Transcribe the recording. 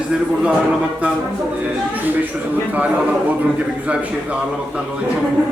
Sizleri burada ağırlamaktan, 3500 yıllık tarihi olan Bodrum gibi güzel bir şehirde ağırlamaktan dolayı çok mutluyum.